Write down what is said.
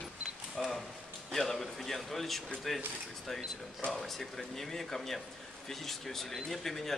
Я, Давыдов Евгений Анатольевич, претензий к представителям правого сектора не имею. Ко мне физические усилия не применяли.